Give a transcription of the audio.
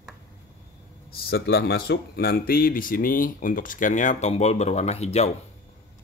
Setelah masuk, nanti di sini untuk scan-nya tombol berwarna hijau.